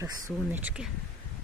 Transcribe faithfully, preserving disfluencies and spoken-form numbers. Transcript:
Красунечки.